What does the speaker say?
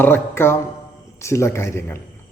മറക്കാം ചില കാര്യങ്ങൾ.